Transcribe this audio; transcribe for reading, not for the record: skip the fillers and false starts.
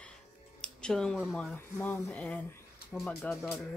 Chilling with my mom and with my goddaughter.